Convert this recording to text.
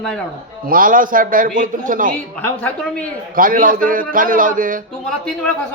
नाही लावणार. मला साहेब डायरेक्ट बोल तुमचं नाव. हा, सांगतो ना मी. मी का नाही लावू दे? असताना तुला का नाही लावू दे? तू मला तीन वेळा.